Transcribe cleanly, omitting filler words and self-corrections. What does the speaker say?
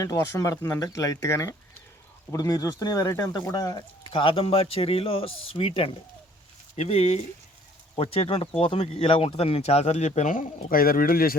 వర్షం పడుతుందండి లైట్గానే. ఇప్పుడు మీరు చూస్తున్న వెరైటీ అంతా కూడా కాదంబా చెరీలో స్వీట్ అండి. ఇవి వచ్చేటువంటి పూత మీకు ఇలా ఉంటుందండి. నేను చాలాసార్లు చెప్పాను, ఒక 5-6 వీడియోలు చేశాను.